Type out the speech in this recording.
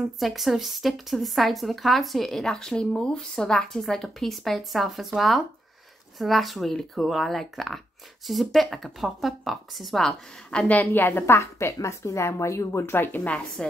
like sort of stick to the sides of the card, so it actually moves. So that is like a piece by itself as well. So that's really cool. I like that. So it's a bit like a pop-up box as well. And then, yeah, the back bit must be then where you would write your message.